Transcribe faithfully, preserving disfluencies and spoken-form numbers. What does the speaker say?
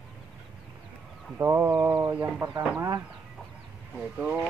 Untuk yang pertama yaitu.